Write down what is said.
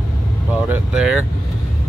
About it there.